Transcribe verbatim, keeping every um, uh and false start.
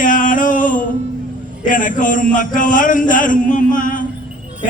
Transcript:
ஆடோ எனக்கு ஒரு மக்க வரம் தரும் அம்மா.